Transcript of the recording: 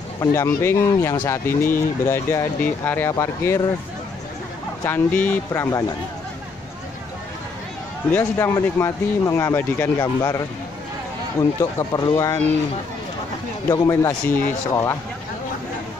Pendamping yang saat ini berada di area parkir Candi Prambanan. Beliau sedang menikmati mengabadikan gambar untuk keperluan dokumentasi sekolah.